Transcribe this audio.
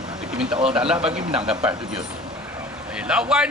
Kita minta Allah Ta'ala bagi menang dapat tu dia. Lawan.